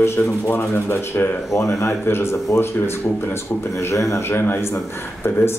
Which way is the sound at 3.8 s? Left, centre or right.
Left.